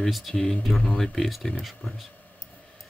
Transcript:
Ввести internal IP, если я не ошибаюсь.